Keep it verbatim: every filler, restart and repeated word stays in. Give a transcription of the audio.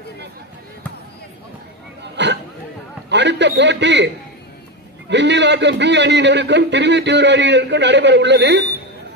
அடுத்த போட்டி வில்லிவாக்கம் பி அணியினருக்கும் திருவொற்றியூர் அணியினருக்கும் நடைபெற உள்ளது.